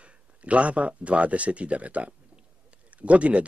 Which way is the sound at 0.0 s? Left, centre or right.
Right.